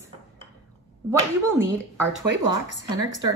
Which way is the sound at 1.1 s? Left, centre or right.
Centre.